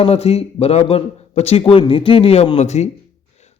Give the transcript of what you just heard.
નથી, બરાબર? પછી કોઈ નીતિ નિયમ નથી.